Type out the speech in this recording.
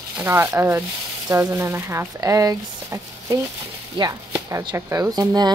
I got a dozen and a half eggs, I think. Yeah, gotta check those. And then